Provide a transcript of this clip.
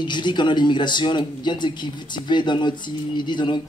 Giudicano l'immigrazione, gente che ti vedono, ti dicono.